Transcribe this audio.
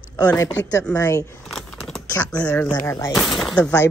Oh, and I picked up my cat litter that I like, the